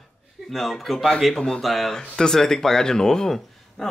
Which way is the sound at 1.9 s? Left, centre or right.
Centre.